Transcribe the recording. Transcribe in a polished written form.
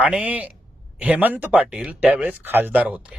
आणि हेमंत पाटील त्यावेळेस खासदार होते.